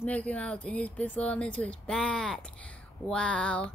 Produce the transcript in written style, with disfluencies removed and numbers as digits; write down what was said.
Mickey Mouse and his performance was bad. Wow.